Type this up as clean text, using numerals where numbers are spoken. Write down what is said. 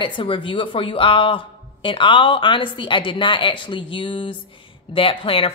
To review it for you all. In all honesty, I did not actually use that planner.